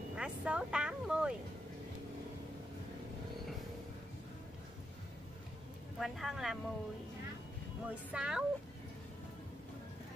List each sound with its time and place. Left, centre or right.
0.1 s speech: centre
5.9 s speech: centre
7.9 s speech: centre